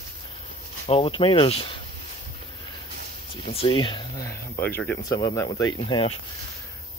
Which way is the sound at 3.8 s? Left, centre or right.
Centre.